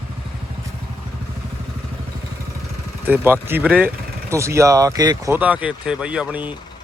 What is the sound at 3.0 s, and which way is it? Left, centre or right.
Speech, centre.